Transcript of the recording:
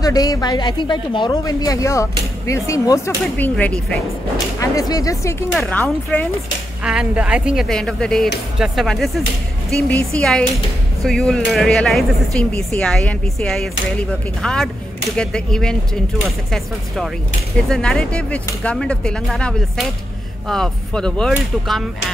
The day, I think by tomorrow when we are here, we'll see most of it being ready, friends. And this, we are just taking a round, friends, and I think at the end of the day, it's just a one. This is Team BCI, so you'll realize this is Team BCI, and BCI is really working hard to get the event into a successful story. It's a narrative which the government of Telangana will set for the world to come.